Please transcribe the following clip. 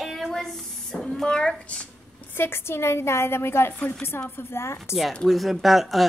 And it was marked $16.99. Then we got it 40% off of that. Yeah, it was about